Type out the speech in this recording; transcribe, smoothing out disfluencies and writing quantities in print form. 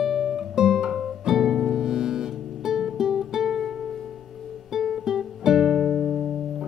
(no speech)